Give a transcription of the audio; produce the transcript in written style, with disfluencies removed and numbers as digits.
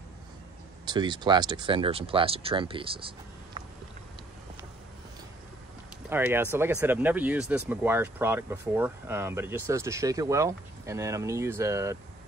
to these plastic fenders and plastic trim pieces. All right, guys, so like I said, I've never used this Meguiar's product before, but it just says to shake it well. And then I'm gonna use a